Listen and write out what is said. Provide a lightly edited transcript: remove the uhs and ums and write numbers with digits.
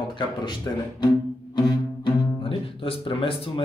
Така пръщене. Нали? Тоест преместваме.